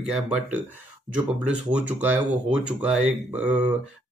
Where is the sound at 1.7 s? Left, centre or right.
Centre.